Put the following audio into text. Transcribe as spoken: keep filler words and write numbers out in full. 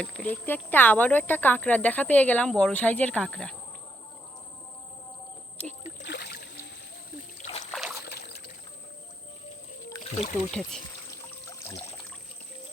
দেখতে একটা আবারও একটা কাঁকড়ার দেখা পেয়ে গেলাম, বড় সাইজের কাঁকড়া। এই তো উঠেছে।